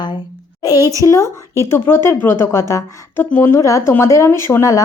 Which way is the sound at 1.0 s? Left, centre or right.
Left.